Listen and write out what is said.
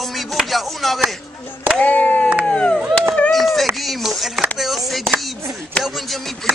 Mi bulla una vez. Y seguimos, el rapeo seguimos. Ya mi.